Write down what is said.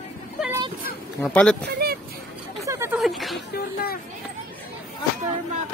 Palit! Mga palit. Palit! Asa tatuod ko? Picture na. After.